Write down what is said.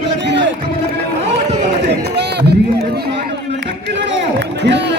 നടക്കില്ലടോ എന്ന്.